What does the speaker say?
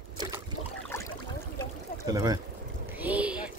Se le fue.